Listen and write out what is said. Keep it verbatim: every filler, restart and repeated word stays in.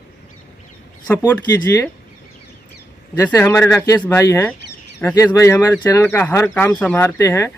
Support कीजिए। जैसे हमारे राकेश भाई हैं, राकेश भाई हमारे चैनल का हर काम संभालते हैं।